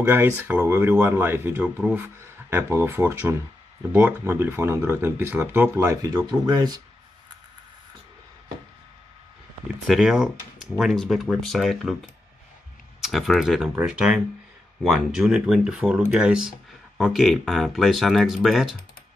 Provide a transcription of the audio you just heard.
Guys, hello everyone, live video proof, Apollo Fortune bot, mobile phone, Android and PC laptop, live video proof, guys. It's a real 1xBet website. Look, a fresh date and fresh time, 1 June 24. Look, guys. Okay, place an XBet.